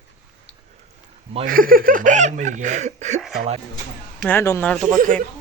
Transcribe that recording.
Maymun Melike, maymun Melike. Salak. Nerede onlar, dur bakayım.